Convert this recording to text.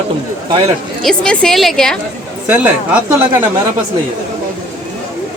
Toilet. इसमें sale है क्या? सेल है, आप तो लगा ना, मेरा पास नहीं है।